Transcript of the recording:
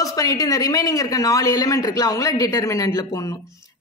Close பண்ணிட்டு இந்த remaining இருக்க நாலு எலிமெண்ட் இருக்குல்ல, அவங்கள டிட்டர்மினன்ட்ல போடணும்.